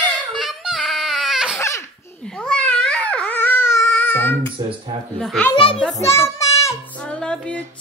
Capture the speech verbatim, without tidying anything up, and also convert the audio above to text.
Mama! Wow! Simon says tap your foot I love you so five times. much. I love you.